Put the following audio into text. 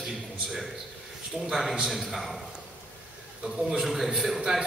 Concept stond daarin centraal. Dat onderzoek heeft veel tijd.